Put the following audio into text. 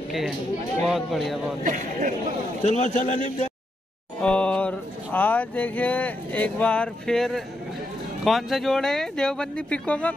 के बहुत बढ़िया, बहुत बढ़िया। और आज देखिए एक बार फिर कौन सा जोड़ है देवबंदी पिको का?